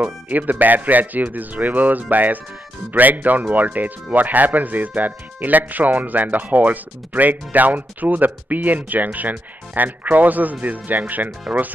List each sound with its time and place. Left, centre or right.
0.3 s speech: right